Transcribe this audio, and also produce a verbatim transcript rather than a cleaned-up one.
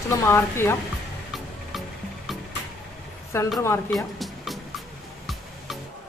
ഒന്ന് മാർക്ക് ചെയ്യാം, centre mark ചെയ്യാം.